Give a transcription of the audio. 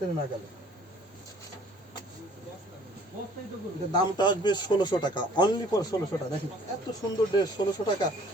নাগালে। এটার দামটা আসবে 1600 টাকা, অনলি ফর 1600 টাকা। দেখেন এত সুন্দর ড্রেস 1600 টাকা।